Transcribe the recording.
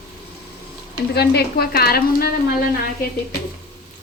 ఎందుకంటే ఎక్కువ కారం ఉన్నది మళ్ళీ నాకే తిట్లు.